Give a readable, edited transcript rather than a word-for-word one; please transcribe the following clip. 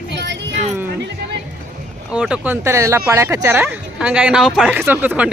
ಊಟಕ್ಕೆ ಕುಂತಾರೆ ಎಲ್ಲ ಪಾಳ್ಯಕ್ಕೆ ಹಚ್ಚಾರ. ಹಂಗಾಗಿ ನಾವು ಪಾಳ್ಯಕ್ಕೆ ಹಚ್ಕೊಂಡ್ ಕುತ್ಕೊಂಡ್ವಿ.